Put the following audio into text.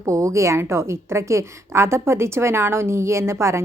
പോവുകയാണ് കേട്ടോ. ഇത്രയ്ക്ക് അധപ്പതിച്ചവനാണോ നീ എന്ന് പറഞ്ഞ്.